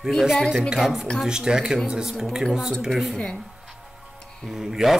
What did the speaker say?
Wie wär's mit dem Kampf, um die Stärke unseres Pokémon zu prüfen? Ja,